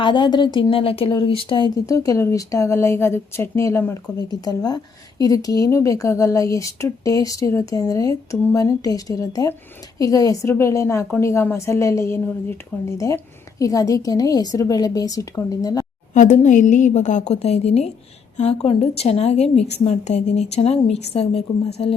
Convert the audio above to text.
ಅದಾದರೆ ತಿನ್ನಲ್ಲ, ಕೆಲವ್ರಿಗೆ ಇಷ್ಟ ಆಯ್ತಿತ್ತು, ಕೆಲವ್ರಿಗೆ ಇಷ್ಟ ಆಗಲ್ಲ. ಈಗ ಅದಕ್ಕೆ ಚಟ್ನಿ ಎಲ್ಲ ಮಾಡ್ಕೋಬೇಕಿತ್ತಲ್ವ, ಇದಕ್ಕೆ ಏನೂ ಬೇಕಾಗಲ್ಲ. ಎಷ್ಟು ಟೇಸ್ಟ್ ಇರುತ್ತೆ ಅಂದರೆ ತುಂಬಾ ಟೇಸ್ಟ್ ಇರುತ್ತೆ. ಈಗ ಹೆಸ್ರು ಬೇಳೆನ ಹಾಕ್ಕೊಂಡು ಈಗ ಮಸಾಲೆ ಎಲ್ಲ ಏನು ಹುರಿದಿಟ್ಕೊಂಡಿದ್ದೆ, ಈಗ ಅದಕ್ಕೇ ಹೆಸ್ರು ಬೇಳೆ ಬೇಯಿಸಿಟ್ಕೊಂಡಿದ್ನಲ್ಲ, ಅದನ್ನು ಇಲ್ಲಿ ಇವಾಗ ಹಾಕೋತಾ ಇದ್ದೀನಿ. ಹಾಕ್ಕೊಂಡು ಚೆನ್ನಾಗೆ ಮಿಕ್ಸ್ ಮಾಡ್ತಾಯಿದ್ದೀನಿ. ಚೆನ್ನಾಗಿ ಮಿಕ್ಸ್ ಆಗಬೇಕು ಮಸಾಲೆ.